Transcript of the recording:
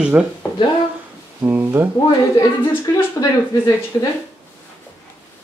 Да? Да. Да. Ой, это дедушка Леша подарил тебе зайчика, да?